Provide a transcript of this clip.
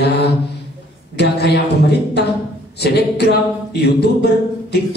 Ya, gak kayak pemerintah, selebgram, youtuber, TikTok.